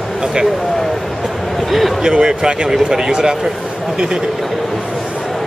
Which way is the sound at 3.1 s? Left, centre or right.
Right.